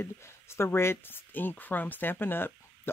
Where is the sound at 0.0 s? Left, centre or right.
Left.